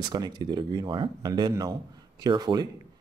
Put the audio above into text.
It's connected to the green wire, and then now carefully